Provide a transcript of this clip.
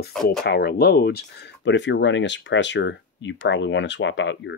Full power loads, but if you're running a suppressor, you probably want to swap out your